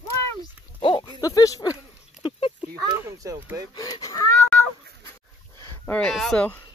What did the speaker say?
Worms. Oh, the fish. He hurt himself, babe. All right, so.